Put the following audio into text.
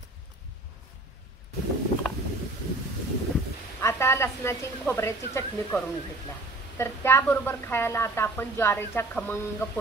आता लसणाची आणि खोबऱ्याची चटणी करून घेतल्या, तर त्याबरोबर खायला आता आपण ज्वारीच्या खमंग.